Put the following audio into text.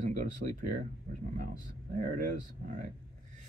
Doesn't go to sleep here. Where's my mouse? There it is. All right.